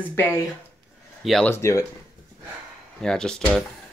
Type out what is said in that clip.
Bay. Yeah, let's do it. Yeah, just.